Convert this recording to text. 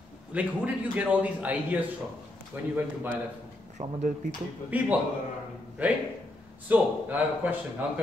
Like, who did you get all these ideas from when you went to buy that phone? From other people. People, right? So, now I have a question. Now I'm